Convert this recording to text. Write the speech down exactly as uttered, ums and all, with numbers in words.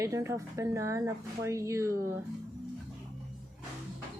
I don't have banana for you.